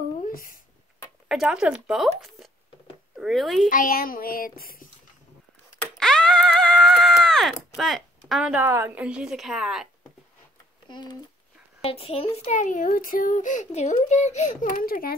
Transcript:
Adopt us both? Really? I am with. Ah! But I'm a dog and she's a cat. It seems that you two do get along together.